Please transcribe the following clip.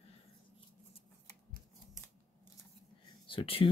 So 2